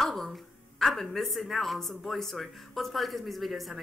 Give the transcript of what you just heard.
Album. I've been missing out on some Boy Story. Well, it's probably because music videos haven't.